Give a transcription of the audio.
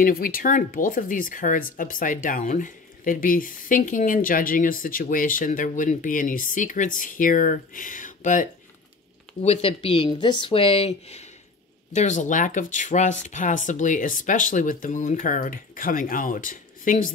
And if we turned both of these cards upside down, they'd be thinking and judging a situation. There wouldn't be any secrets here. But with it being this way, there's a lack of trust possibly, especially with the Moon card coming out. Things